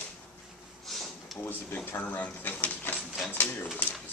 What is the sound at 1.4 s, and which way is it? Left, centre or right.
Speech, left.